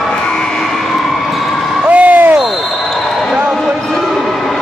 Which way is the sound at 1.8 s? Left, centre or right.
Right.